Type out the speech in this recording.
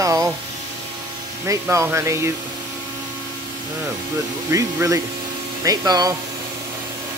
Oh, Meatball, honey, you... Oh, good. You really... Meatball.